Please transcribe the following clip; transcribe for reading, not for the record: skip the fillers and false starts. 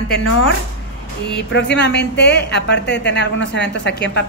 Tenor. Y próximamente, aparte de tener algunos eventos aquí en